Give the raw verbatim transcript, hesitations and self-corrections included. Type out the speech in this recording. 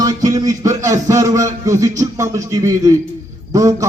Sanki hiçbir eser ve gözü çıkmamış gibiydi. Bu.